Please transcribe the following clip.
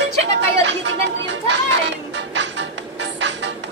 Check na tayo. Tinitignan ko yung time.